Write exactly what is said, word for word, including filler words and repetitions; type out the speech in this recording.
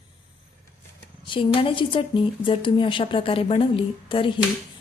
शेंगदाण्याची चटणी जर तुम्ही अशा प्रकारे बनवली तर ही.